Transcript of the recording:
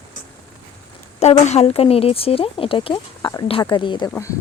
তারপর হালকা নেড়ে চেড়ে এটাকে ঢাকা দিয়ে দেবো।